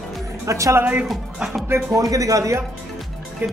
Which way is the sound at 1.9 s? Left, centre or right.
Right.